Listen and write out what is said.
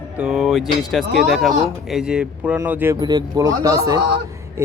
তো ওই জিনিসটা আজকে দেখাবো। এই যে পুরানো যে ব্রেক ব্লকটা আছে,